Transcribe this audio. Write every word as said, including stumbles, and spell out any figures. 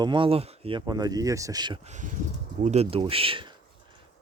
Мало, я понадіявся, що буде дощ.